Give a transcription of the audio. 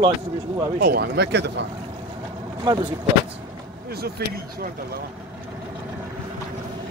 Oh, ma che te fa? Ma tu sei pazzo. Io sono felice, guarda là.